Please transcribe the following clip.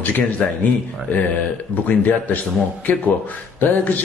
受験時代に、僕に出会った人も結構大学。